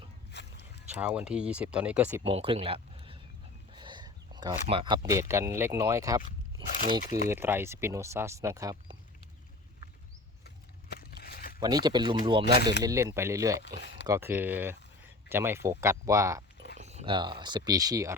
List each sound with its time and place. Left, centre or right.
0.3 s a sound: left
0.9 s speech: centre
2.2 s speech: right
7.3 s speech: centre
10.4 s a sound: left
11.6 s speech: centre
13.6 s speech: left
14.1 s speech: centre
16.7 s speech: right